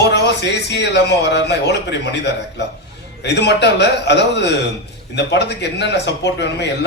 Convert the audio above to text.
4 hours ஏசியே இல்லாம வராருன்னா எவ்வளவு பெரிய மனிதர் ஆக்சுவலா. இது மட்டும் இல்ல, அதாவது இந்த படத்துக்கு என்னென்ன சப்போர்ட் வேணுமோ எல்லா.